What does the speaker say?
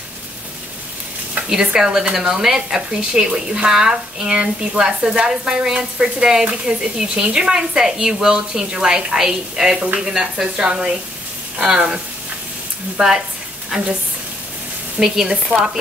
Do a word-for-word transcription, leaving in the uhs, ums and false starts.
You just gotta live in the moment, appreciate what you have, and be blessed. So that is my rant for today, because if you change your mindset, you will change your life. I, I believe in that so strongly. Um, but I'm just making the sloppy.